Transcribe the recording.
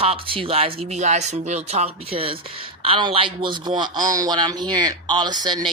Talk to you guys, give you guys some real talk, because I don't like what's going on, what I'm hearing. All of a sudden they